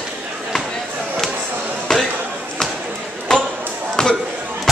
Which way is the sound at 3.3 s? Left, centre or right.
Centre.